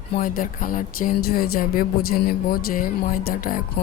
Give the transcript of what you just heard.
ময়দার colour change হয়ে যাবে, বুঝে নেব যে ময়দাটা এখন।